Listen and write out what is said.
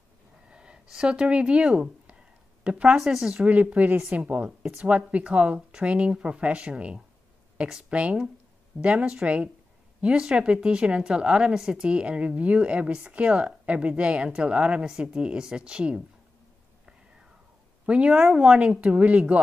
So to review, the process is really pretty simple. It's what we call training professionally. Explain, demonstrate, use repetition until automaticity, and review every skill every day until automaticity is achieved. When you are wanting to really go